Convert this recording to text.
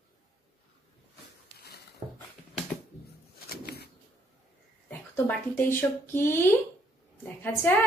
দেখো তো বাটিতে এইসব কি দেখা যায়?